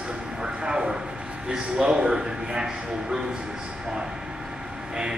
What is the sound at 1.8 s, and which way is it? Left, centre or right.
A man's voice, right.